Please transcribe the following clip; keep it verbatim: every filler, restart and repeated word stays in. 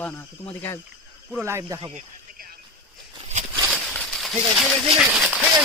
না, তো তোমাদেরকে পুরো লাইভ দেখাবো। ঠিক আছে, ঠিক আছে, ঠিক আছে।